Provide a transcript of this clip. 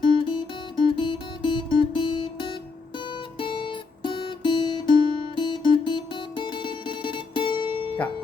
ครับ